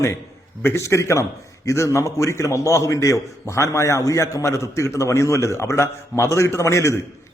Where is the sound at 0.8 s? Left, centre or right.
Left.